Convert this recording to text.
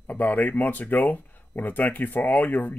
about 8 months ago. I want to thank you for all your